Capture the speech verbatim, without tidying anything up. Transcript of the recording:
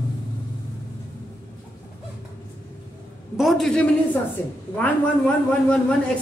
Both determinants are same. one one one one one one x.